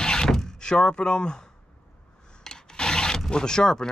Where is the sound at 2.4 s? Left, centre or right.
Centre.